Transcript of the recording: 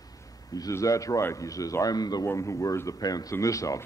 He says, that's right. He says, I'm the one who wears the pants in this outfit.